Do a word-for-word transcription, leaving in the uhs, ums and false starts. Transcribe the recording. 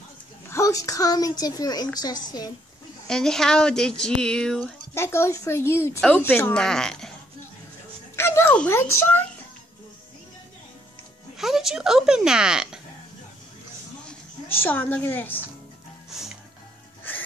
Post comments if you're interested. And how did you That goes for you too, Sean. open that? I know, right, Sean? How did you open that? Sean, look at this.